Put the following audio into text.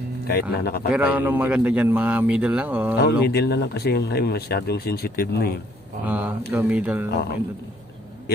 Kahit na nakapatay. Pero ano maganda dyan, mga middle lang o low? Oh, Middle na lang kasi yung high masyadong sensitive na eh. Low, middle. Oo.